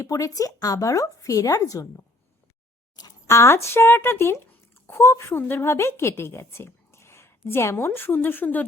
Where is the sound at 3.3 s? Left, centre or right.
Left.